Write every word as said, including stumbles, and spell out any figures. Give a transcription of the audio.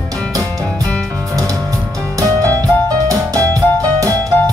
(no speech)